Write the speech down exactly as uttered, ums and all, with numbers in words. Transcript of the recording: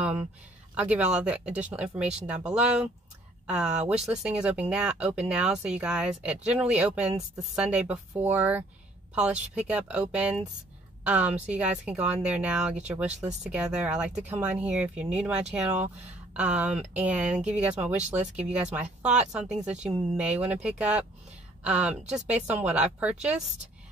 Um, I'll give you all the additional information down below. Uh, wish listing is open now, open now, so you guys, it generally opens the Sunday before Polish Pickup opens. Um, so you guys can go on there now, get your wish list together. I like to come on here if you're new to my channel, um, and give you guys my wish list, give you guys my thoughts on things that you may wanna pick up, um, just based on what I've purchased.